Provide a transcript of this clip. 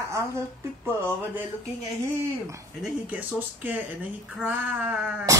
All the people over there looking at him, and then he gets so scared and then he cries.